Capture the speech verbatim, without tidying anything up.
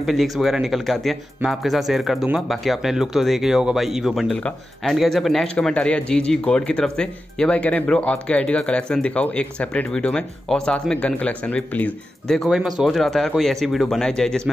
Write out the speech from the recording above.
पे लीक्स वगैरह निकल के आती है मैं आपके साथ शेयर कर दूंगा। बाकी आपने लुक तो देख लिया होगा भाई ईवो बंडल का। एंड गाइस यहाँ पे नेक्स्ट कमेंट आ रही है जी जी गॉड की तरफ से। ये भाई कह रहे हैं ब्रो आपके आईडी का कलेक्शन दिखाओ एक सेपरेट वीडियो में और साथ में गन कलेक्शन भी प्लीज़। देखो भाई मैं सोच रहा था यार कोई ऐसी वीडियो बनाई जाए जिसमें।